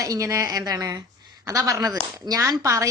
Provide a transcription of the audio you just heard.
ഇങ്ങനെ എന്താണ് അതാ പറഞ്ഞത്, ഞാൻ.